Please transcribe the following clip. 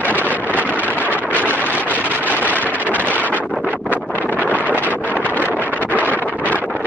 (no speech)